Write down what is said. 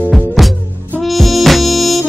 (no speech)